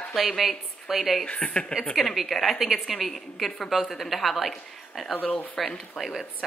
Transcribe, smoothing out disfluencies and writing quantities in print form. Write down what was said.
Playmates, playdates. It's going to be good. I think it's going to be good for both of them to have like a little friend to play with. So.